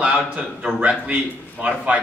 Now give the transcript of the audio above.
Allowed to directly modify